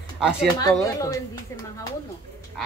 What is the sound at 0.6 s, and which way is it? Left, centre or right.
Speech, centre.